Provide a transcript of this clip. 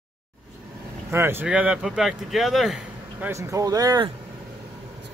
All right, so we got that put back together. Nice and cold air. Let's